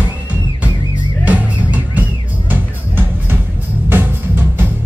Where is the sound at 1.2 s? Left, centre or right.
Centre.